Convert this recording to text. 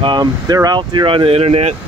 They're out there on the internet.